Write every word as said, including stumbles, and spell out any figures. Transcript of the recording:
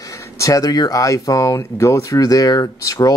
Tether your iPhone, go through there, scroll.